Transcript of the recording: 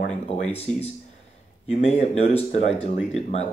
Morning Oaseas. You may have noticed that I deleted my